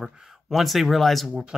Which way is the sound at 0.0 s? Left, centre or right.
Centre.